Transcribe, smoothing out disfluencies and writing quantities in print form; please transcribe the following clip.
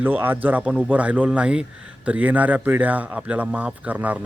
आज जर आपण उभं राहिलो नाही तर येणाऱ्या पिढ्या आपल्याला माफ करणार.